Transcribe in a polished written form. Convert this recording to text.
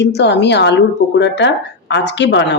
কিন্তু আমি আলুর পকোড়াটা আজকে বানাবো।